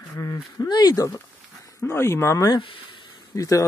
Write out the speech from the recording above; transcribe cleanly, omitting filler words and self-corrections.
No i dobra. No i mamy. I teraz.